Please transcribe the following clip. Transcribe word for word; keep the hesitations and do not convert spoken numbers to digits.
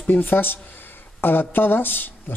Pinzas adaptadas, las